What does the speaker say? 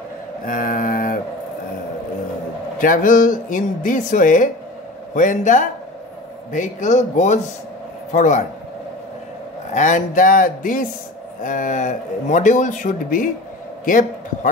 travel in this way when the vehicle goes forward, and this module should be kept.